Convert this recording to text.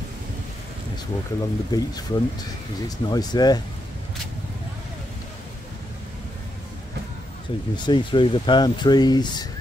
Let's walk along the beach front because it's nice there. So you can see through the palm trees.